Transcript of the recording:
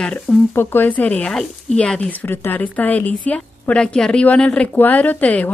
Un poco de cereal y a disfrutar esta delicia. Por aquí arriba en el recuadro te dejo